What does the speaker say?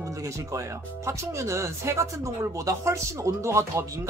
분들 계실 거예요. 파충류는 새 같은 동물보다 훨씬 온도가 더 민감.